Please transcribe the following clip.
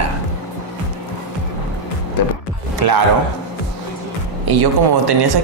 Claro. Y yo como tenía esa